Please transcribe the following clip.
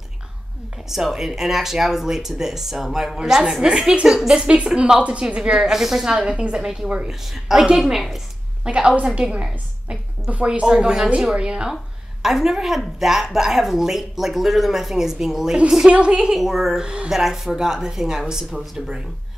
Okay. So, and actually I was late to this, so my worst nightmare. This speaks multitudes of your personality, the things that make you worried. Like gigmares. Like I always have gigmares. Like before you start going on tour, you know? I've never had that, but I have late, like literally my thing is being late. Really? Or that I forgot the thing I was supposed to bring.